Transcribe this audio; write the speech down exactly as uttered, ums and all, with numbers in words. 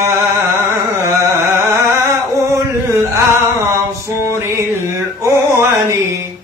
الأعصر الأول.